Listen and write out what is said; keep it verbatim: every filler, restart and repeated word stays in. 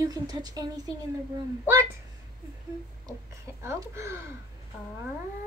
You can touch anything in the room. What? Mm-hmm. Okay. Oh. Uh.